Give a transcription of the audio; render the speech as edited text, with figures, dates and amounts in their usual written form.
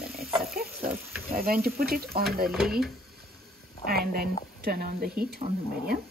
Minutes. Okay, so we're going to put it on the lid and then turn on the heat on the medium.